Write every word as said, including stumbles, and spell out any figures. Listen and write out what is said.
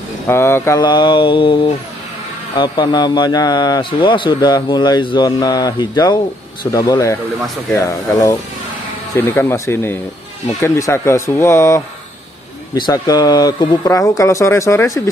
Uh, kalau apa namanya Suoh sudah mulai zona hijau sudah boleh. Sudah boleh masuk ya. Ya, kalau sini kan masih ini. Mungkin bisa ke Suoh, bisa ke Kubu Perahu kalau sore-sore sih.